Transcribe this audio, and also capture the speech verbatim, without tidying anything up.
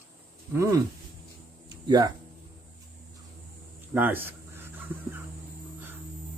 Mmm. Yeah. Nice.